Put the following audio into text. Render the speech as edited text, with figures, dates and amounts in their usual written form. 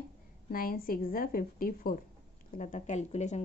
9 6 54. चला, आता कॅल्क्युलेशन.